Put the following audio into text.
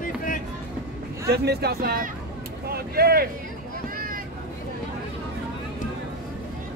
Just missed outside. Come on, Jerry.